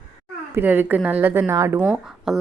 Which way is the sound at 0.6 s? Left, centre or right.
Right.